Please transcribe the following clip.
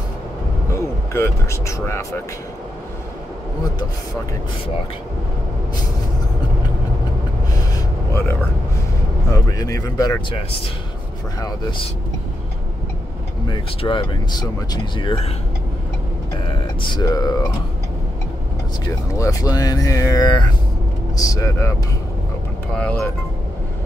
Oh, good, there's traffic. What the fucking fuck? Whatever. That'll be an even better test for how this makes driving so much easier. And so let's get in the left lane here. Set up, open pilot.